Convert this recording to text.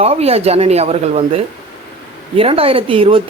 காவியா ஜனனி அவர்கள் வந்து 2020.